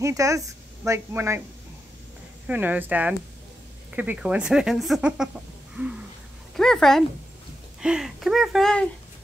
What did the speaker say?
He does, like, when I, who knows, Dad? Could be coincidence. Come here, Fred. Come here, Fred.